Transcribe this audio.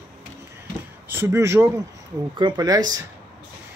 Subiu o jogo, o campo, aliás.